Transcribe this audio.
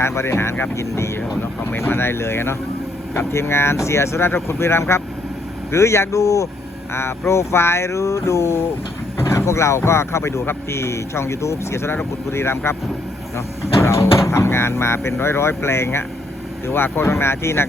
การบริหารครับยินดีครับผมเนาะคอมเมนต์มาได้เลยเนาะ กับทีมงานเสี่ยสุรัตน์รถขุดบุรีรัมย์ครับ หรืออยากดู โปรไฟล์หรือดู พวกเราก็เข้าไปดูครับที่ช่อง YouTube เสี่ยสุรัตน์รถขุดบุรีรัมย์ครับ เนาะเราทำงานมาเป็นร้อยๆแปลงฮะ ถือว่าโคตรนาที่ห